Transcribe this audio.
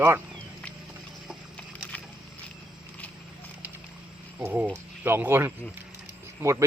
ยอด โอ้โห สองคน หมดไป